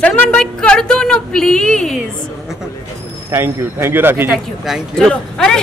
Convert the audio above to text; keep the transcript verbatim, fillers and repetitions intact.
Salman भाई कर दो ना please. Thank you, thank you Rakhi ji. Thank you. Thank you. चलो अरे।